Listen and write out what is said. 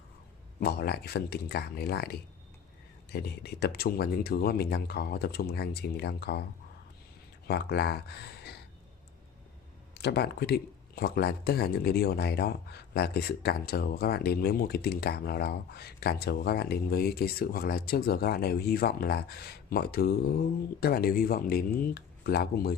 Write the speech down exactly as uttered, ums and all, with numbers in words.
Bỏ lại cái phần tình cảm đấy lại để để để để tập trung vào những thứ mà mình đang có, tập trung vào hành trình mình đang có. Hoặc là các bạn quyết định, hoặc là tất cả những cái điều này đó là cái sự cản trở của các bạn đến với một cái tình cảm nào đó, cản trở của các bạn đến với cái sự, hoặc là trước giờ các bạn đều hy vọng là mọi thứ, các bạn đều hy vọng đến lá của mười.